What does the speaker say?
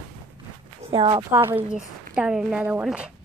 So I'll probably just start another one.